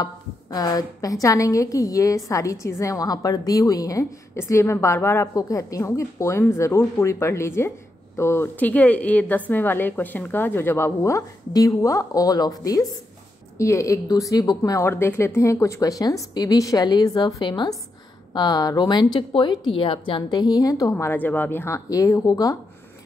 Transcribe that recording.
आप पहचानेंगे कि ये सारी चीज़ें वहाँ पर दी हुई हैं, इसलिए मैं बार बार आपको कहती हूँ कि पोएम ज़रूर पूरी पढ़ लीजिए। तो ठीक है, ये 10वें वाले क्वेश्चन का जो जवाब हुआ डी हुआ, all of these. ये एक दूसरी बुक में और देख लेते हैं कुछ questions. P.B. Shelley is a famous romantic poet, ये आप जानते ही हैं, तो हमारा जवाब यहाँ ए होगा।